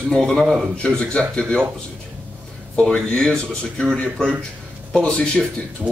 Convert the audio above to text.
In Northern Ireland shows exactly the opposite. Following years of a security approach, policy shifted towards